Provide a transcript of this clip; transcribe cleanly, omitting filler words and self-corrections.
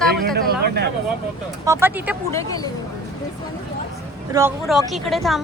काय बोलतात त्याला? पप्पा तिथे पुढे गेले. रॉकी, इकडे थांब.